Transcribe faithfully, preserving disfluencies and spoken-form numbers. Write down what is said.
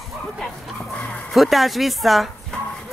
Futás vissza!